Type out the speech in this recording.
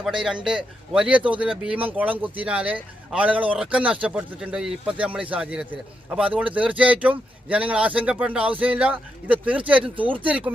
ഇവിടെ രണ്ട് വലിയ തോതിലെ ഭീമൻ കുളം കുത്തിനാല് ആളുകൾ ഉറക്കം നഷ്ടപ്പെടുത്തിയിട്ടുണ്ട് ഇപ്പോഴത്തെ നമ്മൾ ഈ സാഹചര്യത്തിൽ. അപ്പോൾ അതുകൊണ്ട് തീർച്ചയായിട്ടും ജനങ്ങൾ ആശങ്കപ്പെടേണ്ട ആവശ്യമില്ല. ഇത് തീർച്ചയായിട്ടും തൂർത്തിരിക്കും.